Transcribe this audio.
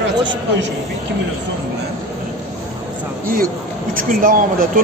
Qo'yishi mumkin 2 million so'm bilan. И 3 kun davomida.